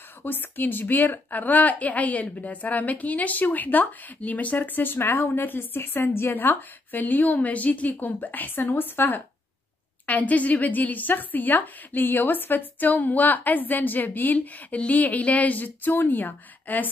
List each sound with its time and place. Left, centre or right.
0.2 s a woman's voice: left
6.3 s a woman's voice: left
10.0 s a woman's voice: left